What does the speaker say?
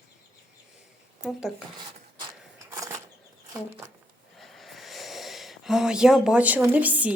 Ось така. От. Я бачила не всі.